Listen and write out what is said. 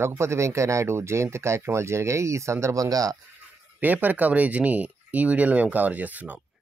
రఘుపతి వెంకయ్య నాయుడు జయంతి కార్యక్రమాలు జరిగాయి. ఈ సందర్భంగా పేపర్ కవరేజ్ని ఈ వీడియోలో మేము కవర్ చేస్తున్నాం.